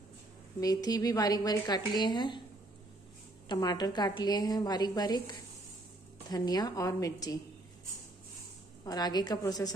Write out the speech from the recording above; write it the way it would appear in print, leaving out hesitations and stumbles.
मेथी भी बारीक बारीक काट लिए हैं, टमाटर काट लिए हैं बारीक बारीक, धनिया और मिर्ची। और आगे का प्रोसेस।